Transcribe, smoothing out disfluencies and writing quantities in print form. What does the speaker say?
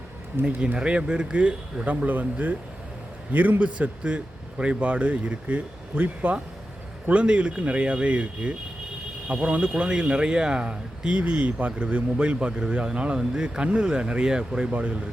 இன்றைக்கி நிறைய பேருக்கு உடம்புல வந்து இரும்பு சத்து குறைபாடு இருக்குது. குறிப்பாக குழந்தைகளுக்கு நிறையாவே இருக்குது. அப்புறம் வந்து குழந்தைகள் நிறையா டிவி பார்க்குறது, மொபைல் பார்க்குறது, அதனால் வந்து கண்ணில் நிறைய குறைபாடுகள் இருக்குது.